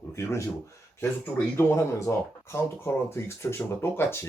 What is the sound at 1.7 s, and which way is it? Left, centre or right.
Speech, left.